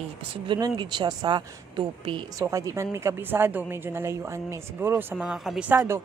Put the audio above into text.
Pasudlonon gid siya sa tupi. So kay di man mi kabisado, medyo nalayuan mi. Siguro sa mga kabisado.